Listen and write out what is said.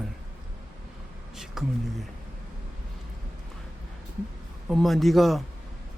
시커먼 여기. 엄마, 네가.